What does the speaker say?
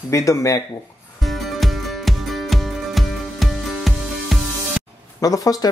with the MacBook. Now the first step